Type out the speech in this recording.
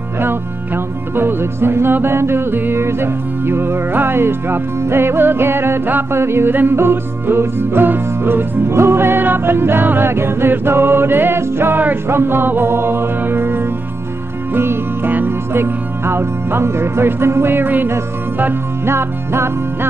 Count, count the bullets in the bandoliers. If your eyes drop, they will get atop of you. Them boots, boots, boots, boots, moving up and down again. There's no discharge from the war. We can stick out hunger, thirst, and weariness, but not, not, not.